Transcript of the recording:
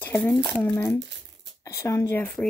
Tevin Coleman, Alshon Jeffery.